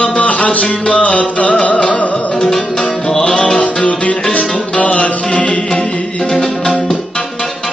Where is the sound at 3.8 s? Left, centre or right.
Left.